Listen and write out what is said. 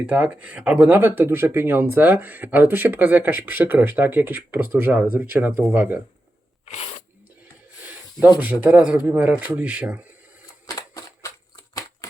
Tak? Albo nawet te duże pieniądze, ale tu się pokazuje jakaś przykrość, tak? Jakiś po prostu żal. Zwróćcie na to uwagę. Dobrze, teraz robimy raczulisia.